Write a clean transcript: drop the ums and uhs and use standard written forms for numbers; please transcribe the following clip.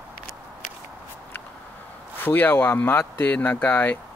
冬は待って長い。